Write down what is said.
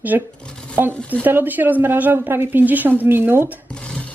Że te lody się rozmrażały prawie 50 minut.